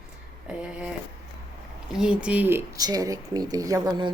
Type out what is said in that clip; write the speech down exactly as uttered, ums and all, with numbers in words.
Ee, yedi çeyrek miydi? Yalan.